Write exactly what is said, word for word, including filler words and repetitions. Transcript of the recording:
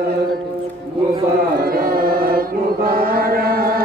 मुबारक मुबारक।